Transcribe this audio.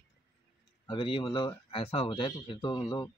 अगर ये मतलब ऐसा हो जाए तो फिर तो मतलब।